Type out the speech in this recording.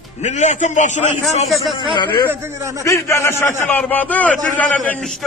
Millətin başına yıxılsın. Bir dənə şəkil arvadı, bir dənə də.